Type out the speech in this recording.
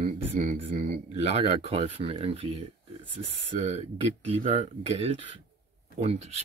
Diesen Lagerkäufen irgendwie. Es ist, gebt lieber Geld und